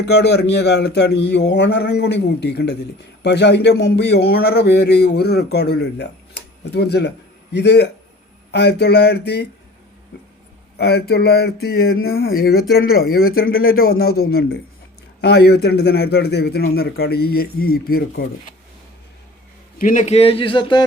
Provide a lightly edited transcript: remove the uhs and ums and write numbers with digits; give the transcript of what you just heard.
റെക്കോർഡും ഇറങ്ങിയ കാലത്താണ് ഈ ഓണറും കൂടി കൂട്ടിക്കേണ്ടതിൽ. പക്ഷേ അതിന്റെ മുമ്പ് ഈ ഓണറുടെ പേര് ഒരു റെക്കോർഡിലും ഇല്ല. അത് മനസ്സില. ഇത് 1972-ലോ 72-ലേറ്റോ വന്നാൽ തോന്നുന്നുണ്ട്. ആ 72 തന്നെ, 1972 വന്ന റെക്കോർഡ് ഈ EP record. പിന്നെ KG Sattar.